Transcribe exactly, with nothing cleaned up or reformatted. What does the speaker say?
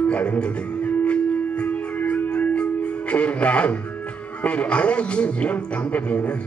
கழிந்தது. ஒரு நாள் ஒரு அழகிய இளம் தம்பதியினர்.